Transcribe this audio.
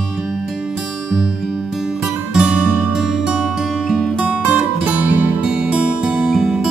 (no speech)